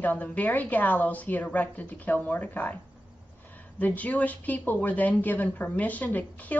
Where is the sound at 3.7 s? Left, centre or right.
Centre.